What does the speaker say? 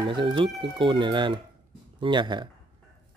Nó sẽ rút cái côn này ra này, nó nhả.